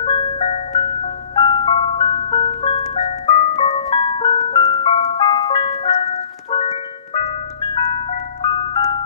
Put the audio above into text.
(no speech)